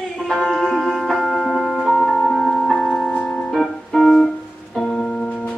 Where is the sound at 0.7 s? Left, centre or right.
Centre.